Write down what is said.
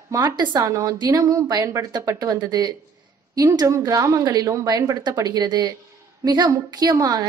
மாட்டு சாணம் தினமும் பயன்படுத்தப்பட்டு வந்தது. இன்றும் கிராமங்களிலும் பயன்படுத்தப்படுகிறது. மிக முக்கியமான.